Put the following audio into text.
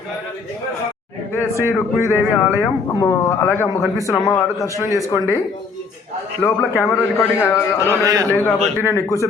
ఇదే శ్రీ రుక్మిణీదేవి ఆలయం. అలాగే కనిపిస్తున్న అమ్మవారు దర్శనం చేసుకోండి. లోపల కెమెరా రికార్డింగ్ అలో లేదు కాబట్టి నేను ఎక్కువసేపు.